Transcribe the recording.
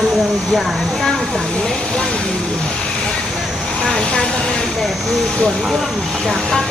เมืองอย่างสร้างสรรค์และยั่งยืน ผ่านการทำงานแบบมีส่วนร่วมจากภาค